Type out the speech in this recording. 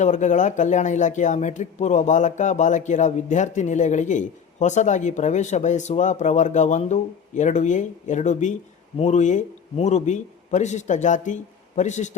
ವರ್ಗಗಳ ಕಲ್ಯಾಣ ಇಲಾಖೆಯ ಮೆಟ್ರಿಕ್ ಪೂರ್ವ ಬಾಲಕ ಬಾಲಕಿಯರ ವಿದ್ಯಾರ್ಥಿ ನಿಲಯಗಳಿಗೆ ಹೊಸದಾಗಿ ಪ್ರವೇಶ ಬಯಸುವ ಪ್ರವರ್ಗ 1, 2A, 2B, 3A, 3B, ಪರಿಶಿಷ್ಟ ಜಾತಿ, ಪರಿಶಿಷ್ಟ.